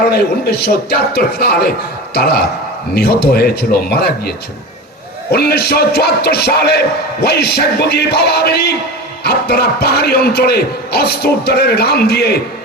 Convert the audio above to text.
কারণে 1973 সালে তারা নিহত হয়েছিল, মারা গিয়েছিল। 1974 সালে ওই শেখ মুজিব আওয়ামী লীগ আপনারা পাহাড়ি অঞ্চলে অস্ত্র উদ্ধারের নাম দিয়ে